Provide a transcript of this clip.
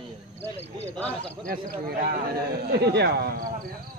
Nya segera. Iya.